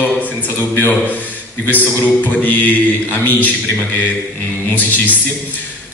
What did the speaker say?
Senza dubbio di questo gruppo di amici prima che musicisti.